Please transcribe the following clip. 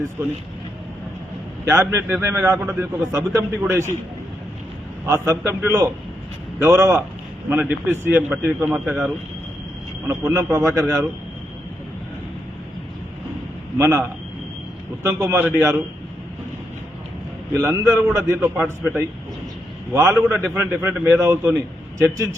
తీసుకొని క్యాబినెట్ నిర్ణయమే కాకుండా దీనికి ఒక సబ్ కమిటీ కూడా వేసి ఆ సబ్ కమిటీలో గౌరవ మన డిప్యూటీ సీఎం భట్టి విక్రమార్క గారు, మన పొన్నం ప్రభాకర్ గారు, మన ఉత్తమ్ కుమార్ రెడ్డి గారు, వీళ్ళందరూ కూడా దీంట్లో పార్టిసిపేట్ అయ్యి వాళ్ళు కూడా డిఫరెంట్ డిఫరెంట్ మేధావులతోని చర్చించి.